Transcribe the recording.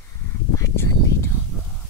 But should be.